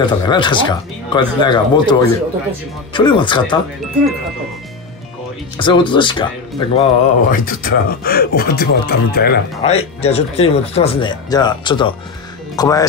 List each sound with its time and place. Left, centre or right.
0.0 s speech: centre
5.6 s speech: centre; by 9.4 s left
9.6 s speech: left